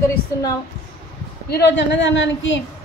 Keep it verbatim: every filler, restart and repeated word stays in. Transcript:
స్వీకరిస్తున్నాం. ఈరోజు అన్నదానానికి.